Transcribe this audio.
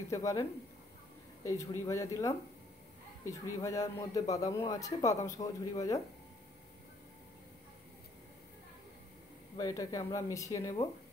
দিতে পারেন। এই ঝুরি ভাজা দিলাম। এই ঝুরি ভাজার মধ্যে বাদামও আছে, বাদাম সহ ঝুরি ভাজা। বা এটাকে আমরা মিশিয়ে নেব।